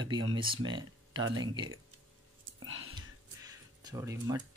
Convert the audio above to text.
अभी हम इसमें डालेंगे थोड़ी।